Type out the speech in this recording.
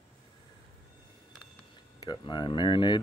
Got my marinade.